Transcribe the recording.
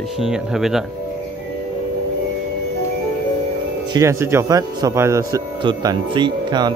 新线台北站。7点19分，首发的是图胆之一，看。